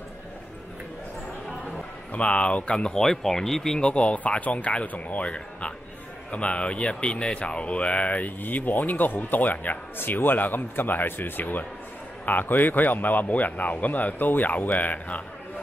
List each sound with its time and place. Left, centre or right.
2.1 s speech: left